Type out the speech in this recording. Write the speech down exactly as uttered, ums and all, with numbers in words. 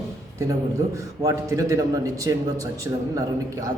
తినకూడదు, వాటి తిను దినమున నిశ్చయంగా చచ్చెదవని నరునికి.